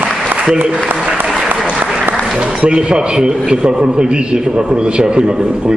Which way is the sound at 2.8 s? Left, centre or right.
Right.